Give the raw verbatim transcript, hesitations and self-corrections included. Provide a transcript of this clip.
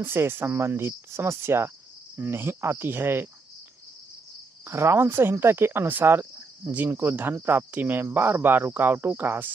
से संबंधित समस्या नहीं आती है। रावण संहिता के अनुसार जिनको धन प्राप्ति में बार बार रुकावटों का।